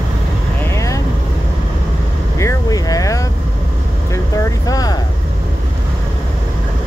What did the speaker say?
And here we have 235.